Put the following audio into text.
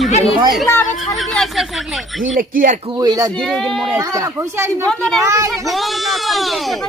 হয়। এগুলা আবার ছাড়ি দিয়ে আসে এগুলা। ইলে কি আর কুবো, এলা দিনে দিন মরে আজকা। ঘষে। বন্ধ।